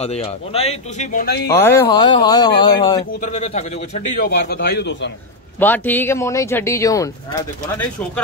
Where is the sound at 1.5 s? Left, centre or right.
Centre.